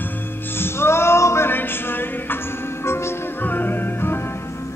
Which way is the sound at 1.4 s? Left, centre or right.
Left.